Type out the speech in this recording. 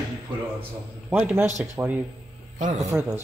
You put it on something. Why domestics? Why do you prefer those?